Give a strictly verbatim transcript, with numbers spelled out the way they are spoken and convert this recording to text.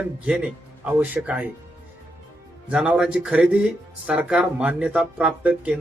घेणे आवश्यक आहे. जनावरांची खरेदी सरकार मान्यता प्राप्त केंद्र.